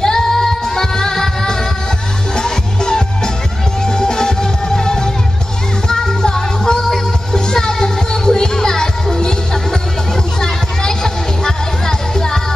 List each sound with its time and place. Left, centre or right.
0.0 s music: centre